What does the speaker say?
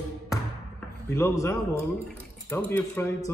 Below that one, don't be afraid.